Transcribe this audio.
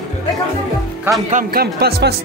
Come, come, come, fast, fast.